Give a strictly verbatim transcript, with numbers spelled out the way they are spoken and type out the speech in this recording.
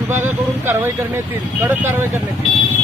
विभागाकडून कारवाई करण्यात येईल, कडक कारवाई करण्यात येईल.